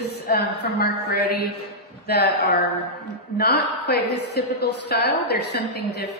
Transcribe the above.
From Mark Brody that are not quite his typical style. They're something different.